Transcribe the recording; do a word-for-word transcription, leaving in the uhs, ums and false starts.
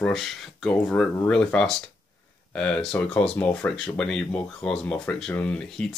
Brush, go over it really fast, uh, so it causes more friction. When you more causes more friction, heats.